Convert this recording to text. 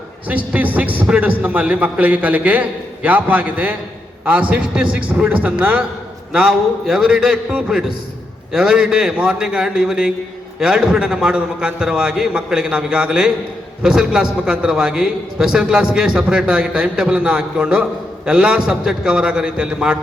66 periods ನಮ್ಮಲ್ಲಿ ಮಕ್ಕಳಿಗೆ ಕಲಿಕೆ ಗ್ಯಾಪ್ ಆಗಿದೆ. ಆ 66 ಪೀರಿಯಡ್ಸನ್ನು ನಾವು every day two periods, every day morning and evening ಎರಡು ಪೀರಿಯಡನ್ನು ಮಾಡೋದ್ರ ಮುಖಾಂತರವಾಗಿ ಮಕ್ಕಳಿಗೆ ನಾವು ಈಗಾಗಲೇ ಸ್ಪೆಷಲ್ ಕ್ಲಾಸ್ ಮುಖಾಂತರವಾಗಿ, ಸ್ಪೆಷಲ್ ಕ್ಲಾಸ್ಗೆ ಸಪ್ರೇಟ್ ಆಗಿ ಟೈಮ್ ಟೇಬಲನ್ನು ಹಾಕಿಕೊಂಡು ಎಲ್ಲ ಸಬ್ಜೆಕ್ಟ್ ಕವರ್ ಆಗೋ ರೀತಿಯಲ್ಲಿ ಮಾಡ್ತಾ.